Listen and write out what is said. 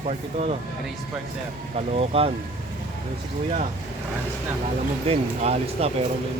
Park ito, no? Grace Park, sir. Caloocan. Yan si Kuya. Alis na. Lalamove din. Aalis na pero may